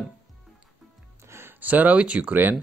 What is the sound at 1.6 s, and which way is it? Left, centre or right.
Speech, right.